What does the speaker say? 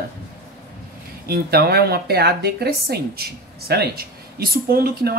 Então é uma PA decrescente. Excelente. E supondo que não